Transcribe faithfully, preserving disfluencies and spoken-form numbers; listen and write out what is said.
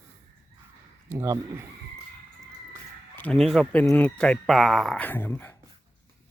ครับ อันนี้ก็เป็นไก่ป่าครับ